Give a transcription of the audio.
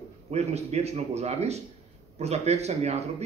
που έχουμε στην ΠΕ Κοζάνης, προστατεύτησαν οι άνθρωποι.